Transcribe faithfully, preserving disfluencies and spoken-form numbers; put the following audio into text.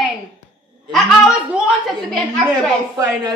I always wanted to be an actress. Never find a